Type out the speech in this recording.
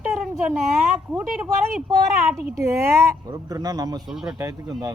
சொன்னேன், கூட்டிட்டு போறதுக்கு இப்போ வர ஆட்டிக்கிட்டு. புறப்பட்டுருன்னா நம்ம சொல்கிற டயத்துக்கு.